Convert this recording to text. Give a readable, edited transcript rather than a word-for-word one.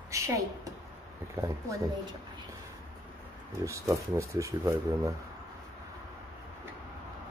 Shape. Okay. When they dry. You're just stuffing this tissue paper in there.